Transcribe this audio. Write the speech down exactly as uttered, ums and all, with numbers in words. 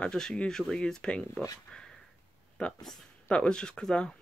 I just usually use pink, but that's that was just because I